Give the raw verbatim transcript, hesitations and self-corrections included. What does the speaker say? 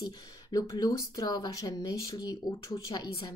Lub lustro, Wasze myśli, uczucia i zamiary.